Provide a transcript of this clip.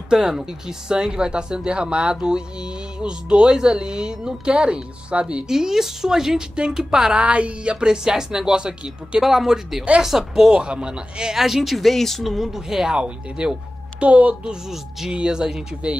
Lutando, e que sangue vai estar sendo derramado e os dois ali não querem isso, sabe? E isso a gente tem que parar e apreciar esse negócio aqui, porque, pelo amor de Deus, essa porra, mano, a gente vê isso no mundo real, entendeu? Todos os dias a gente vê.